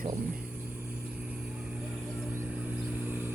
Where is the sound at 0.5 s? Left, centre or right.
Centre.